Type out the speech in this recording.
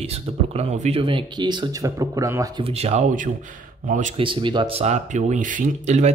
Se eu estou procurando um vídeo, eu venho aqui. Se eu estiver procurando um arquivo de áudio, um áudio que eu recebi do WhatsApp, ou enfim, ele vai